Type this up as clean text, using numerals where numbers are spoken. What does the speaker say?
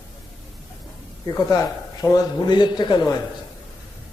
এ কথা সমাজ ভুলে যাচ্ছে কেন আজ?